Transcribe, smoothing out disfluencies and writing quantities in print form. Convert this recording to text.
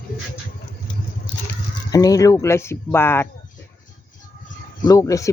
อันนี้ลูกละ 10 บาท ลูกละ